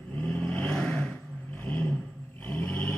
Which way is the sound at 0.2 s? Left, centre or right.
Left.